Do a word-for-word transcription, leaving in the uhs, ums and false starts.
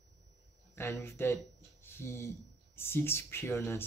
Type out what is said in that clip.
And with that, he seeks pureness.